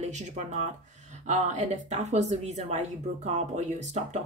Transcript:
Relationship or not. And if that was the reason why you broke up or you stopped talking.